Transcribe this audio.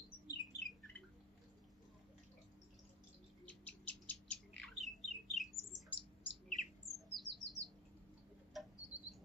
(no speech)